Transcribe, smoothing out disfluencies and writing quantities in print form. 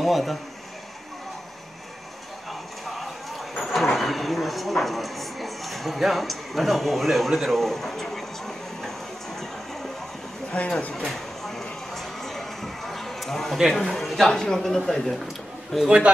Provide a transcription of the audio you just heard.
넘어갔다. 뭐 그냥 일단 뭐 원래대로. 사진이나 찍자. 오케이. 자. 시간 끝났다 이제. 수고했다.